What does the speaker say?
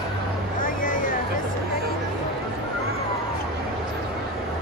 Ah, yeah.